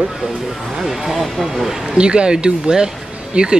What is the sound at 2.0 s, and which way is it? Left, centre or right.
Speech, right.